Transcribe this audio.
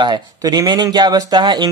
है। तो रिमेनिंग क्या बचता है?